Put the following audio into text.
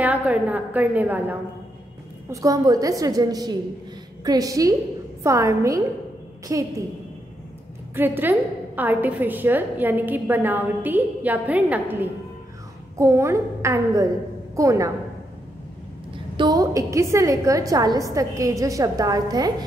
नया करने वाला, उसको हम बोलते हैं सृजनशील। कृषि, फार्मिंग, खेती। कृत्रिम, आर्टिफिशियल यानी कि बनावटी या फिर नकली। कोण, एंगल, कोना। तो 21 से लेकर 40 तक के जो शब्दार्थ हैं।